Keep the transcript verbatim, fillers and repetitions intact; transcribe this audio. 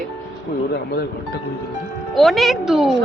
কই ওরা আমাদের ঘরটা কই গেল? অনেক দূর।